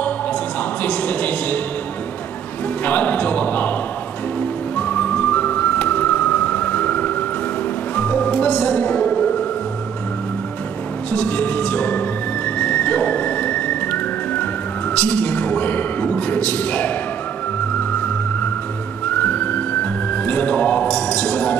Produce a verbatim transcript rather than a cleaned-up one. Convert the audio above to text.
来欣赏最新的这支台湾啤酒广告。那是这是别的啤酒，不用。经典口味无可取代。你要懂哦，只喝台。